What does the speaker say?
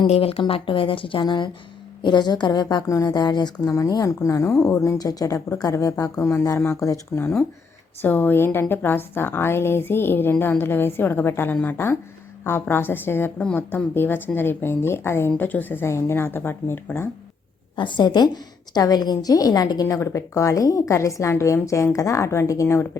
అండి, welcome back to Vedarshi channel. ఈరోజు కరివేపాకు నూనె తయారు చేసుకుందామని అనుకున్నాను. ఊరు నుంచి వచ్చేటప్పుడు కరివేపాకు, మందారం ఆకు తెచ్చుకున్నాను. సో ఏంటంటే ప్రాసెస్, ఆయిల్ వేసి ఇవి రెండు అందులో వేసి ఉడకబెట్టాలన్నమాట. ఆ ప్రాసెస్ చేసేటప్పుడు మొత్తం బీభత్సం జరిగిపోయింది. అదేంటో చూసేసేయండి నాతో పాటు మీరు కూడా. ఫస్ట్ అయితే స్టవ్ వెలిగించి ఇలాంటి గిన్నె ఒకటి పెట్టుకోవాలి. కర్రీస్ లాంటివి ఏం చేయం కదా, అటువంటి గిన్నె ఒకటి.